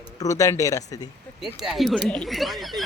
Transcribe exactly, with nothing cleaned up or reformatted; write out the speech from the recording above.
Truth and dare असते ते. तेच आहे.